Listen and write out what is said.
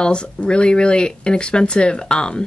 Really, really inexpensive.